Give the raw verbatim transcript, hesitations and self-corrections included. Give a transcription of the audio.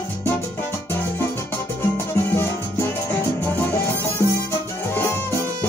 (no speech)